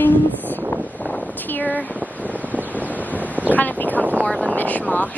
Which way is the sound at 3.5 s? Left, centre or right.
Left.